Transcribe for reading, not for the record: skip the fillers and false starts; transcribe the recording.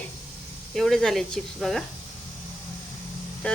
एवढे झाले चिप्स बघा.